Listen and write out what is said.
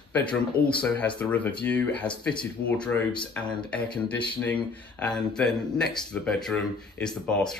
Bedroom also has the river view, it has fitted wardrobes and air conditioning, and then next to the bedroom is the bathroom.